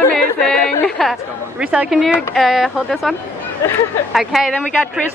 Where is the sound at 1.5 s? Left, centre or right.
Centre.